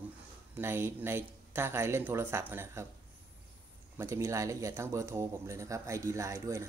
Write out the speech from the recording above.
ในถ้าใครเล่นโทรศัพท์นะครับ มันจะมีรายละเอียดทั้งเบอร์โทรผมเลยนะครับ ID Line ด้วยนะ